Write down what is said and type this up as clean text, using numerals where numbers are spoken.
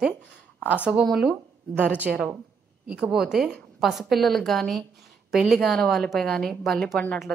అశుభములు దరిచేరవు. ఇకపోతే పసిపిల్లలకు కానీ పెళ్లి కాని వాళ్ళపై కానీ బలి పడినట్లు.